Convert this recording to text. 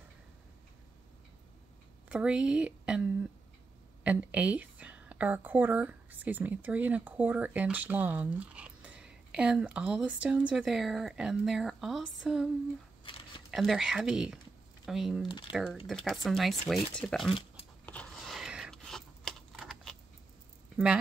3 and an eighth, or a quarter, excuse me, 3 1/4 inch long. And all the stones are there, and they're awesome. And they're heavy. I mean, they've got some nice weight to them.